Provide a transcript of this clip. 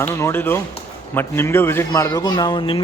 ನಾನು ನೋಡಿದ್ದು ಮತ್ತು ನಿಮಗೆ ವಿಸಿಟ್ ಮಾಡಬೇಕು. ನಾವು ನಿಮಗೆ.